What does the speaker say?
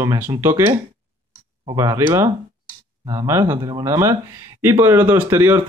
Es un toque, o para arriba, nada más, no tenemos nada más. Y por el otro exterior.